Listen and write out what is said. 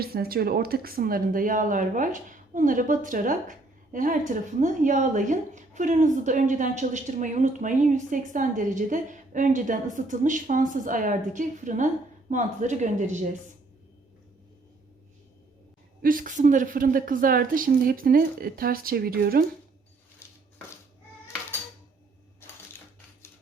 Şöyle orta kısımlarında yağlar var. Onlara batırarak her tarafını yağlayın. Fırınınızı da önceden çalıştırmayı unutmayın. 180 derecede önceden ısıtılmış fansız ayardaki fırına mantıları göndereceğiz. Üst kısımları fırında kızardı. Şimdi hepsini ters çeviriyorum.